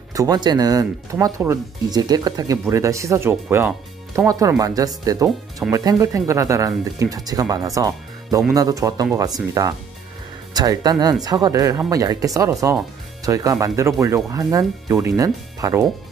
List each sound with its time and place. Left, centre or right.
0.1 s speech: centre